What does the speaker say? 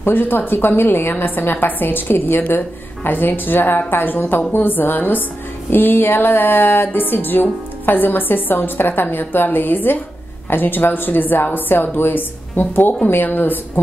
Hoje eu tô aqui com a Milena, essa minha paciente querida. A gente já tá junto há alguns anos e ela decidiu fazer uma sessão de tratamento a laser. A gente vai utilizar o CO2 um pouco menos, com